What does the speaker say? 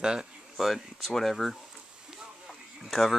That, but it's whatever. Cover.